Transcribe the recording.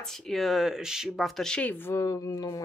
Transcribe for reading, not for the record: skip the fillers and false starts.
Și aftershave, nu.